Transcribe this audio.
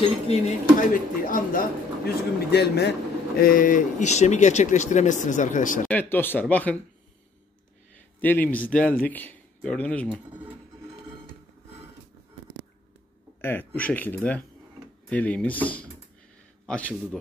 Çelikliğini kaybettiği anda düzgün bir delme işlemi gerçekleştiremezsiniz arkadaşlar. Evet dostlar, bakın deliğimizi deldik. Gördünüz mü? Evet, bu şekilde deliğimiz açıldı dostlar.